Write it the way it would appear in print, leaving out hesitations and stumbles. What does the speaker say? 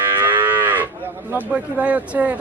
90 কি ভাই হচ্ছে?